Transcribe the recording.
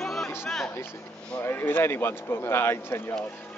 It's not, is it? Well, in anyone's book, No. That ain't 10 yards.